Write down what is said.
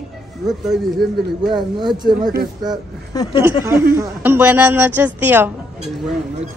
Yo estoy diciéndole buenas noches, majestad. Buenas noches, tío. Buenas noches.